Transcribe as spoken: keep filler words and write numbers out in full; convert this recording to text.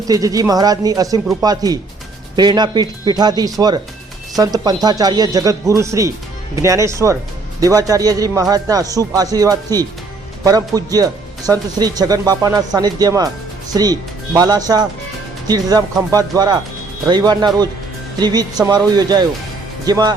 તેજજી મહારાજની અસીમ કૃપાથી પ્રેરણાપીઠ પીઠાધીશ્વર સંત પંથાચાર્ય જગતગુરુ શ્રી જ્ઞાનેશ્વર દેવાચાર્યજી મહારાજના શુભ આશીર્વાદથી પરમ પૂજ્ય સંત શ્રી છગન બાપાના સાનિધ્યમાં શ્રી બાલાશાહ તીર્થધામ ખંભાત દ્વારા રવિવારના રોજ ત્રિવિધ સમારોહ યોજાયો, જેમાં.